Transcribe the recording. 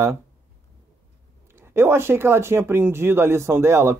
Eu achei que ela tinha aprendido a lição dela.